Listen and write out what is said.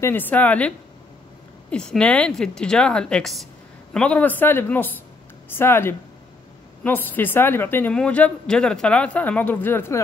يعطيني سالب 2 في اتجاه ال X. لما اضرب السالب نص، سالب نص في سالب يعطيني موجب جذر 3، لما اضرب جذر 3.